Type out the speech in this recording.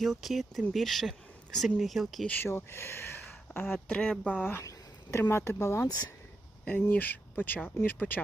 Гілки, тим більше сильні гілки, що треба тримати баланс між початками.